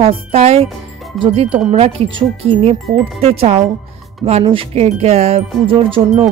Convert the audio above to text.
সস্তায় যদি তোমরা কিছু কিনে পড়তে চাও মানুষকে পুজোর জন্য।